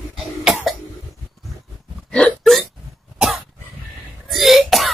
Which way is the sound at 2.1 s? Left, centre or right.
Centre.